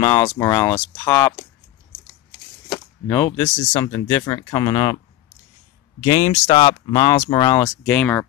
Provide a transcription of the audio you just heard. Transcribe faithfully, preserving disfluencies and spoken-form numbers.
Miles Morales Pop. Nope, this is something different coming up. GameStop Miles Morales Gamer.